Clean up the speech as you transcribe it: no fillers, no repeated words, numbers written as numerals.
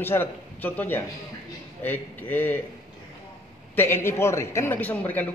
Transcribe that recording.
Syarat, contohnya TNI Polri kan nggak bisa memberikan.